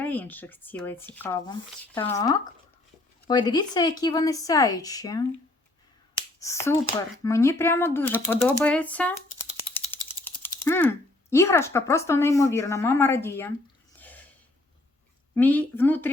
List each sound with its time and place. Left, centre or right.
0.0 s a woman's voice: centre
6.4 s a woman's voice: centre
14.0 s a sound: centre
15.4 s speech: centre